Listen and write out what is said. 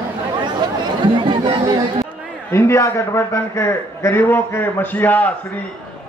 India गठबंधन के गरीबों के मसीहा श्री।